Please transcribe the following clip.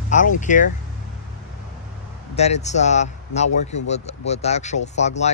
I don't care that it's not working with the actual fog light.